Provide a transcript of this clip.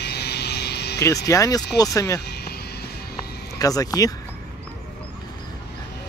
Крестьяне с косами, казаки.